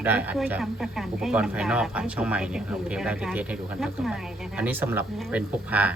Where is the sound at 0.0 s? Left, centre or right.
Centre.